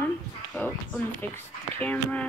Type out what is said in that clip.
Oh, let me fix the camera.